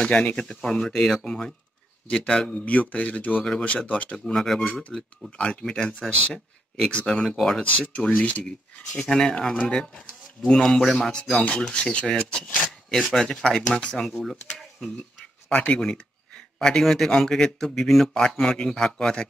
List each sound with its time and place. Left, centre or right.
0.0 s speech: left
4.3 s speech: centre
5.4 s speech: left
8.2 s speech: left
9.0 s speech: centre
11.6 s speech: centre
15.5 s a man's voice: left